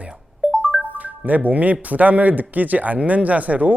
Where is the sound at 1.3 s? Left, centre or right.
Right.